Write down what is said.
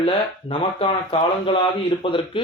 நமக்கான காலங்களாக இருப்பதற்கு.